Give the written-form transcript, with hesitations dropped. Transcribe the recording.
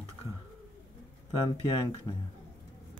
Ten piękny.